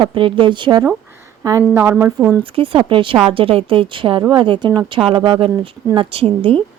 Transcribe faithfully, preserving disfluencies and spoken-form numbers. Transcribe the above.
సపరేట్గా ఇచ్చారు. And normal ఫోన్స్కి separate charger అయితే ఇచ్చారు. అదైతే నాకు చాలా బాగా నచ్చింది.